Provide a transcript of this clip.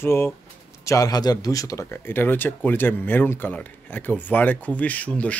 4200 টাকা। এটা রয়েছে কলিজায় মেরুন কালার, একেবারে খুবই সুন্দর।